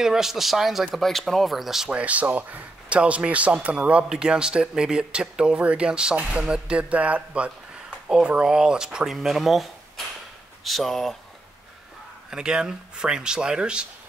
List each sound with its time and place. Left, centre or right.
0.0 s speech: centre
1.9 s speech: right; by 11.1 s centre
12.3 s speech: centre